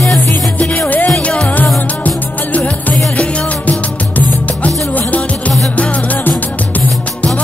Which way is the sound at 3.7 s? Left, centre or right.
Left.